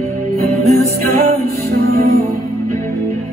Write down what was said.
I missed the show.